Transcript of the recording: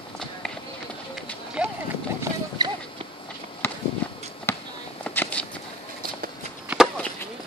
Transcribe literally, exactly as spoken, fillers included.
Yes, that's right on the.